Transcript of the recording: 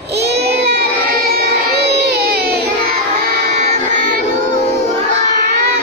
إلا الذين آمنوا.